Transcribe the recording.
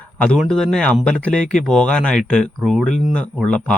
അതുകൊണ്ട് തന്നെ അമ്പലത്തിലേക്ക് പോകാനായിട്ട് റോഡിൽ നിന്ന് ഉള്ള